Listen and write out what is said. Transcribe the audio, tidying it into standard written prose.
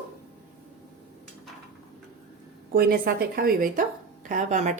કોઈને સાથે ખાવી હોય તો ખાવા માટે.